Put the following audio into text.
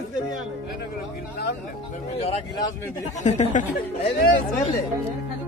जरा गिलास में भी।